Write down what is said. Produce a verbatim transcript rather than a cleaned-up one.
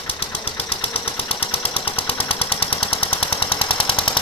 (no speech)